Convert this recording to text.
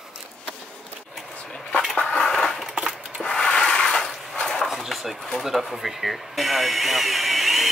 Like this way. So just like hold it up over here. Hard now.